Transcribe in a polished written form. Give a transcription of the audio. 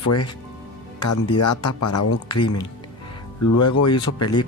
Fue Candidata para un crimen. Luego hizo películas.